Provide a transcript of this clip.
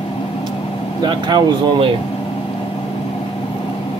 That cow was only